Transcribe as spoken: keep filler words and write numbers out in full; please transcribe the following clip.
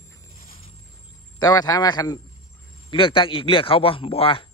แต่ว่าถามว่าคันเลือกตั้งอีกเลือกเขาบ่บ่